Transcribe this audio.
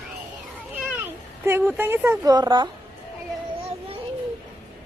¿Te gustan esas gorras?